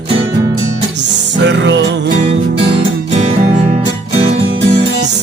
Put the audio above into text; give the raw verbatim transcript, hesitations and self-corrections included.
Зеро.